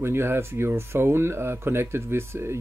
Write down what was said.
When you have your phone connected with